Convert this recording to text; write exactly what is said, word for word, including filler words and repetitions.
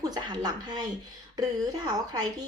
คุณจะหันหลังให้ หรือถ้าหากว่าใครที่